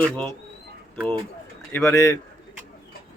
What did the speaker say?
হোক। তো এবারে।